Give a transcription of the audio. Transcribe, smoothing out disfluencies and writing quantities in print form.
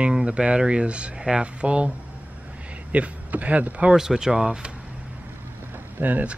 The battery is half full. If I had the power switch off, then it's